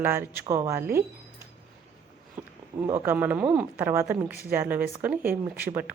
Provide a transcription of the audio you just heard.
చల్లార్చుకోవాలి. ఒక మనము తర్వాత మిక్సీ జార్లో వేసుకొని మిక్సీ.